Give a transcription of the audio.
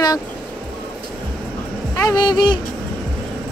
Hi, baby.